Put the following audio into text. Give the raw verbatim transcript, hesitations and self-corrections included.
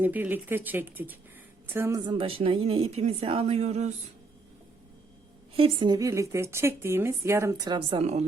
Birlikte çektik. Tığımızın başına yine ipimizi alıyoruz. Hepsini birlikte çektiğimiz yarım trabzan oluyor.